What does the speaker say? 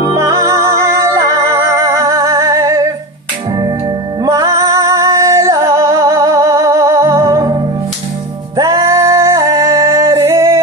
My life, my love, that.